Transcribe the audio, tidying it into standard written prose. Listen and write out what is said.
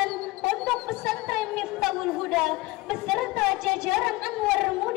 Pondok Pesantren Miftahul Huda beserta jajaran Anwar Muda.